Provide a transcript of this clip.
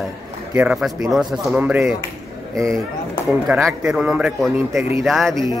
Que Rafa Espinoza es un hombre con carácter, un hombre con integridad y